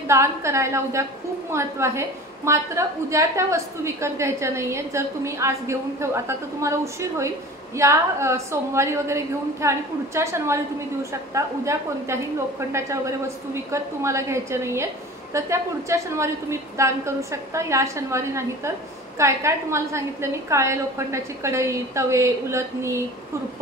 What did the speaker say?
दान करायला उद्या खूप महत्त्व आहे. मात्र उद्या त्या वस्तू विकत घ्यायच्या नाही आहेत. जर तुम्ही आज घेऊन ठेव, आता तर तुम्हाला उशीर होईल, या सोमवारी वगैरे घेऊन ठेवा आणि पुढच्या शनिवारी तुम्ही देऊ शकता. उद्या कोणत्याही लोखंडाच्या वगैरे वस्तू विकत तुम्हाला घ्यायच्या नाही आहेत, तर त्या पुढच्या शनिवारी तुम्ही दान करू शकता, या शनिवारी नाही. तर काय काय तुम्हाला सांगितलं मी, काळ्या लोखंडाची कढई, तवे, उलटणी, खुरपं.